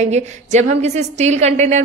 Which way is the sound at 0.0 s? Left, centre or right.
Right.